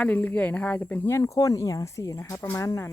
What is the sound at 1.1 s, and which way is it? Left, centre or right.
Speech, left.